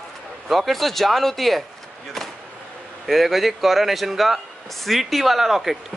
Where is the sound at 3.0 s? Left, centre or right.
Centre.